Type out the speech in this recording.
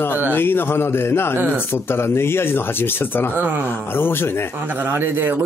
ネギの花でな、蜜取ったらネギ味の蜂蜜だったな。あれ面白いね。あ、だからあれで。